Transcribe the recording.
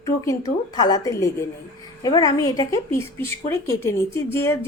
একটুও কিন্তু থালাতে লেগে নেই। এবার আমি এটাকে পিস পিস করে কেটে নিচ্ছি। যে